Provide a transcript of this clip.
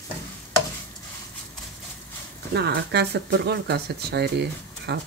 نعم، كاسة برغل وكاسة شعيرية. حاط.